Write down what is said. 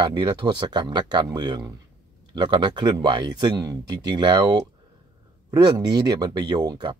การนิรโทษกรรมนักการเมือง แล้วก็นักเคลื่อนไหว ซึ่งจริงๆแล้ว เรื่องนี้เนี่ยมันไปโยงกับ